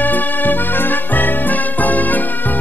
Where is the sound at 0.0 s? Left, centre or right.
Left.